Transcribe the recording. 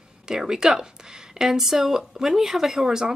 There we go. And so when we have a horizontal